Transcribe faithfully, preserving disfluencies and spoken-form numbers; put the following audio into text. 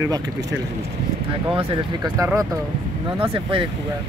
El básquet que usted les gusta. Ah, ¿cómo se le explico? Está roto. No, no se puede jugar.